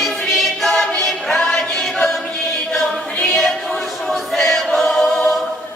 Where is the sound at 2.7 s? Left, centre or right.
Left.